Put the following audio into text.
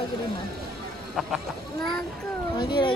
Lagi.